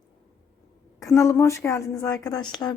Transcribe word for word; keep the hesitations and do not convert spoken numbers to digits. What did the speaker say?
Kanalıma hoş geldiniz arkadaşlar.